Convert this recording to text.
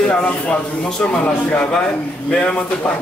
Alafwa tou, non sèlman l ap travay, men an menm tan.